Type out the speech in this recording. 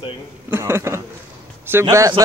Okay. So